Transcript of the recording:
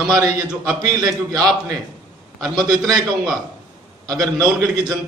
हमारे ये जो अपील है, क्योंकि आपने, और मैं तो इतना ही कहूंगा, अगर नवलगढ़ की जनता।